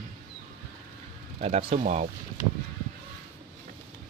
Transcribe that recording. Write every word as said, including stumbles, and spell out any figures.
Bài tập số một.